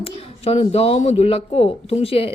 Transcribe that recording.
저는 너무 놀랐고 동시에.